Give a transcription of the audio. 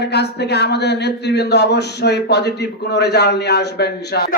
কাছ থেকে আমাদের নেতৃবৃন্দ অবশ্যই পজিটিভ কোন রেজাল্ট নিয়ে আসবেন।